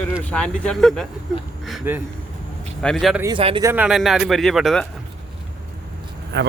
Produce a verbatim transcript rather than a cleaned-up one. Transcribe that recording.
ഒരു ഷാൻഡി ചേട്ടനുണ്ട്. ഇത് സാൻഡി ചേട്ടൻ, ഈ സാൻഡി ചേട്ടനാണ് എന്നെ ആദ്യം പരിചയപ്പെട്ടത്.